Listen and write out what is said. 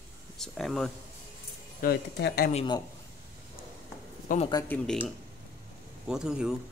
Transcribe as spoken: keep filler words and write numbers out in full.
Số E mười. Rồi tiếp theo E mười một có một cây kìm điện của thương hiệu.